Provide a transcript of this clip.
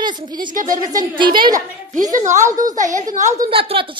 Бересиң, финишке бербесең, тийбей эле. Биздин алдыбызда, элдин алдында турат.